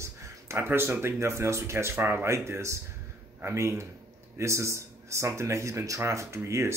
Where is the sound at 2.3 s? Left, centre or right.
Right.